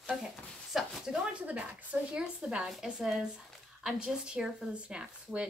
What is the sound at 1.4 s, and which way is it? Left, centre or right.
Speech, right.